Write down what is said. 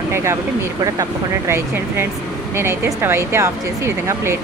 ఉంటాయి కాబట్టి మీరు కూడా తప్పకుండా ట్రై చేయండి ఫ్రెండ్స్. నేనైతే స్టవ్ అయితే ఆఫ్ చేసి ఈ విధంగా ప్లేట్.